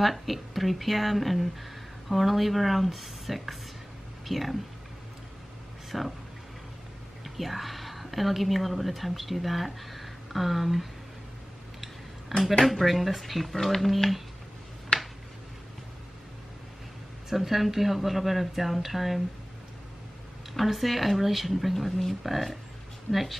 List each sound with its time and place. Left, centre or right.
0.0 s speech: centre
5.9 s speech: centre
7.2 s a woman's voice: centre
11.8 s a sound: centre
12.6 s speech: centre
14.9 s a sound: left
17.3 s speech: centre
20.5 s speech: centre
23.1 s speech: centre